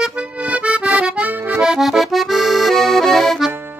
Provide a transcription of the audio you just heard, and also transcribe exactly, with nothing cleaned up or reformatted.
(no speech)